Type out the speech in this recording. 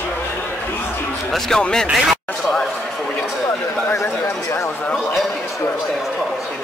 Let's go, Mint, baby. Before we get to All right, finals, though. Will envious whoever staying on top.